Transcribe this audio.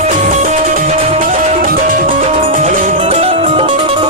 Hello.